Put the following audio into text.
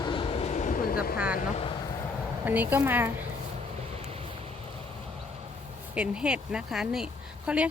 บนสะพานเนาะ วันนี้ก็มา เห็นเห็ดนะคะ นี่เขาเรียก